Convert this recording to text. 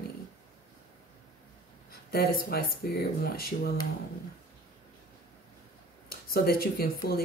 That is why Spirit wants you alone, so that you can fully